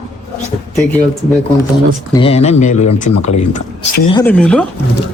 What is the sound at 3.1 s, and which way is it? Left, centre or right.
Speech, left.